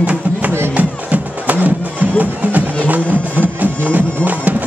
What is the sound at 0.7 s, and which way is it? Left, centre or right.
Music, right.